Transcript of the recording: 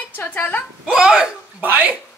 છો, ચાલો. ઓય ભાઈ.